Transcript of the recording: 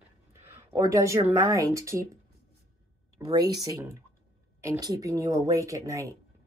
Or does your mind keep racing and keeping you awake at night?